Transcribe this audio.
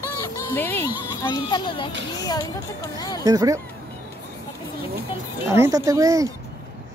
Baby, aviéntalo de aquí, aviéntate con él. ¿Tienes frío? Para que se le quite el frío. Aviéntate, güey.